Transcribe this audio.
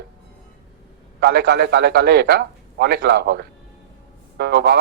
কালে কালে কালে কালে এটা অনেক লাভ হবে। তো বাবা।